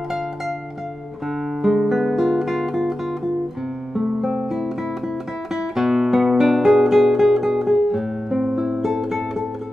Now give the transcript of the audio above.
(no speech)